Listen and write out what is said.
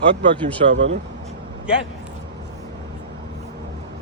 At bakayım Şaban'ı. Gel.